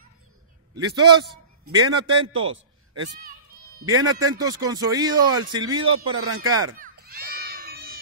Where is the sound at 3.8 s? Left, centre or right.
Right.